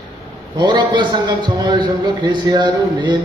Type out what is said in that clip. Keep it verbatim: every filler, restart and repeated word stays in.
పౌర హక్కుల సంఘం సమావేశంలో కేసీఆర్, నేను.